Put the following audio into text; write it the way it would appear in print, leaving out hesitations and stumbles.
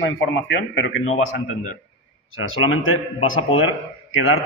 Información, pero que no vas a entender. O sea, solamente vas a poder quedarte.